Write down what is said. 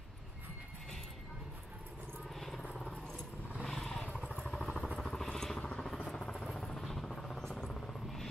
(no speech)